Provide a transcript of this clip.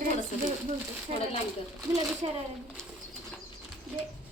थोडं लांब कर. गुलाबी शरारा दे.